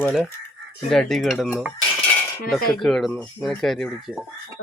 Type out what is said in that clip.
പോലെ ഇതിന്റെ അടി കേടുന്നു, ഇതൊക്കെ കേടുന്നു, ഇങ്ങനെ കരി പിടിക്കുക.